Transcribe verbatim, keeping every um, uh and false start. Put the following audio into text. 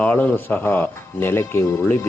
ಸಹ ನೆಲಕ್ಕೆ ಉರುಳಿ.